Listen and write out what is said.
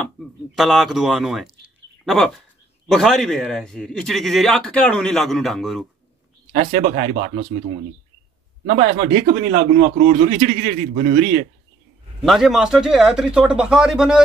तलाक दुआनो है। ना बा बखारी बेर है सिर इचड़ी की जेरी अक क्याड़ू नहीं लागनु डांगरू। ऐसे बखारी बाटनो समेत होनी। ना बा इसमें ढेक भी नहीं लागनु अखरोट जोर इचड़ी की जेरी बनोरी है। ना जी मास्टर जी ऐतरी चोट बखारी बना।